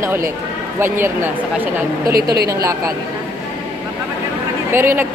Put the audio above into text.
Na ulit. 1 year na, saka siya na tuloy-tuloy ng lakad. Pero yung